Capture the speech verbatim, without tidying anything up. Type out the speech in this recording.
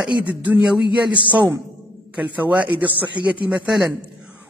الدنيوية للصوم كالفوائد الصحية مثلا.